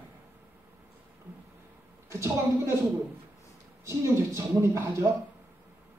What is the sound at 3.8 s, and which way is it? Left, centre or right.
Speech, right.